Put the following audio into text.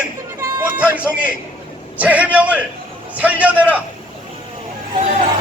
꽃 한 송이 최혜명을 살려내라.